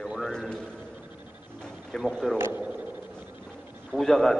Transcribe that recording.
오늘 제목대로 부자가.